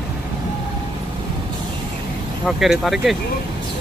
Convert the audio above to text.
Oke, ditarik guys.